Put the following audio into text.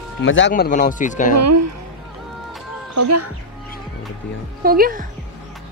मजाक मत बनाओ उस चीज का यार। हो गया, हो गया।